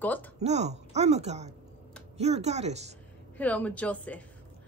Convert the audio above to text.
God? No, I'm a god. You're a goddess. From Joseph.